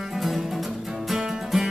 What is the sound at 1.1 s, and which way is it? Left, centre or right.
Music, centre.